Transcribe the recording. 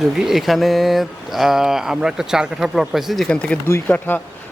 এখানে আমরা একটা 4 কাঠা প্লট পাইছি, যেখান থেকে 2 কাঠা।